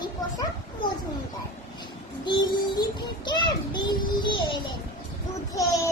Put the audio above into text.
প্রসাদ মজুমদার। দিল্লি থেকে বিল্লি এলেন দুধে।